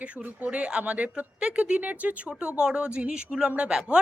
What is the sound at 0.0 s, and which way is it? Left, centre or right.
Speech, right.